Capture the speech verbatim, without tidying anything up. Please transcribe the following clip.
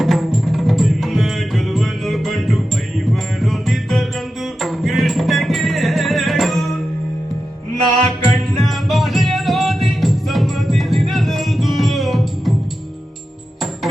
ನಿನ್ನ ಚೆಲುವನ್ನು ಕಂಡು ಐವರೊಂದಿದ್ದರಂದು ಕೃಷ್ಣ ಕೇಳು. ನಾ ಕಣ್ಣ ಭಾಷೆಯಲೋದಿ ಸಮ್ಮತಿಸಿದನಂದು.